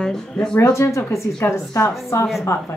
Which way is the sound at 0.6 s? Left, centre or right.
Left.